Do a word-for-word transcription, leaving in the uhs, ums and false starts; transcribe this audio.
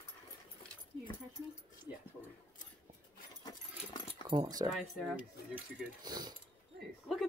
You crush me? Yeah, totally. Cool, Sarah. Nice, Sarah. You're too good. Nice. Look at